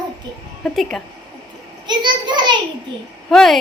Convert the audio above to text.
होती. होती का? तिचंच घर आहे की ती. होय.